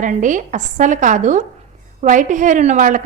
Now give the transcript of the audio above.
అస్సలు కాదు. White hair ఉన్న వాళ్ళకి.